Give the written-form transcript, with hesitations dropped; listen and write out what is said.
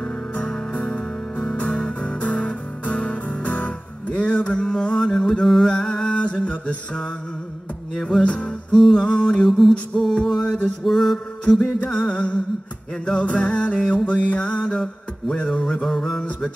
Every morning with the rising of the sun, it was pull on your boots, boy, there's work to be done. In the valley over yonder, where the river runs between.